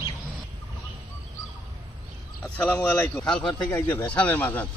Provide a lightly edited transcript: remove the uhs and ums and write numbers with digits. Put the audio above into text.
আসসালামু আলাইকুম। খালপাড় থেকে এই যে ভেসালের মাছ।